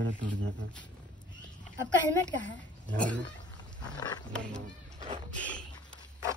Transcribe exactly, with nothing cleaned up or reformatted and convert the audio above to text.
टूट जाता। आपका हेलमेट कहाँ है?